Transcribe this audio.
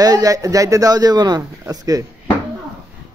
এই যাইতে দেওয়া যাবে না আজকে।